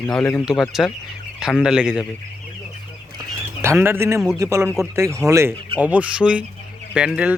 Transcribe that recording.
নাহলে কিন্তু বাচ্চার ঠান্ডা লেগে যাবে। ঠান্ডার দিনে মুরগি পালন করতে হলে অবশ্যই প্যান্ডেল।